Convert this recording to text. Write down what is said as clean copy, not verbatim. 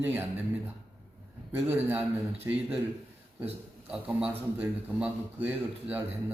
인정이 안 됩니다. 왜 그러냐 하면은 저희들 그래서 아까 말씀드린 그만큼 금액을 투자를 했는데.